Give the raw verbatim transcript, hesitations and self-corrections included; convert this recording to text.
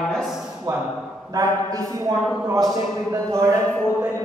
Minus one. That if you want to cross check with the third and fourth element.